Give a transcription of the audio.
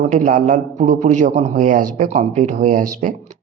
মোটামুটি লাল লাল পুরোপুরি যখন হয়ে আসবে, কমপ্লিট হয়ে আসবে,